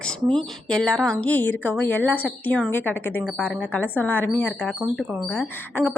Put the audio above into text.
லக்ஷ்மி எல்லாரும் அங்கேயே இருக்கவும் எல்லா சக்தியும் அங்கேயே கிடைக்குதுங்க. பாருங்கள், கலசம்லாம் அருமையாக இருக்கா, கும்பிட்டுக்கோங்க. அங்கே.